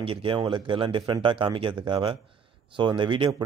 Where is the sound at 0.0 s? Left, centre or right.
Centre.